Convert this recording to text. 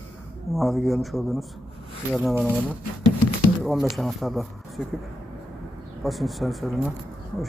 Mavi görmüş olduğunuz verme vanaları 15 anahtarla söküp basınç sensörünü o